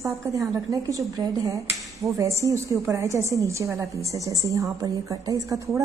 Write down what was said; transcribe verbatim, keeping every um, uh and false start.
बात का ध्यान रखना है कि जो ब्रेड है वो वैसे ही उसके ऊपर आए जैसे नीचे वाला पीस है। जैसे यहाँ पर ये कट है, इसका थोड़ा।